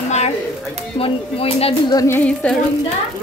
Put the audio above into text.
আমাৰ মইনা দুজনী আহিছে আৰু।